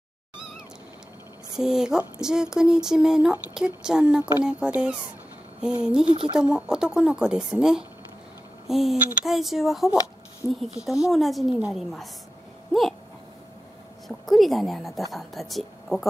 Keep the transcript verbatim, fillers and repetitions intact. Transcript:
生後じゅうくにちめのキュッちゃんの子猫です。えー、にひきとも男の子ですね。えー、体重はほぼにひきとも同じになります。ねえ、そっくりだね、あなたさんたち。お顔。